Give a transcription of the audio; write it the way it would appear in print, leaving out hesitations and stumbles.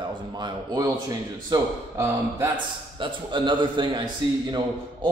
Mile oil changes. So that's another thing I see, you know,